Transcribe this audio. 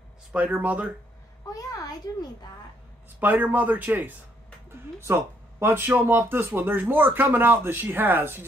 Spider Mother. Oh yeah, I do need that. Spider Mother Chase. So, let's show them off this one. There's more coming out that she has. She